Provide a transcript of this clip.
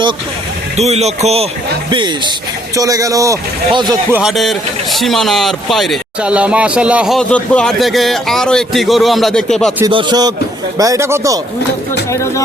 2,20,000 চলে গেল হযরতপুর হাটের সীমানার বাইরে। মাশাআল্লাহ মাশাআল্লাহ, হযরতপুর হাট থেকে আরো একটি গরু আমরা দেখতে পাচ্ছি দর্শক। ভাই এটা কত?